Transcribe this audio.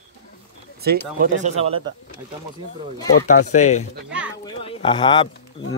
Sí, JC Zabaleta. Ahí estamos siempre, oiga. JC. Ajá.